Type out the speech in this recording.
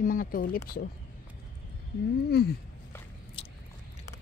Mga tulips, oh.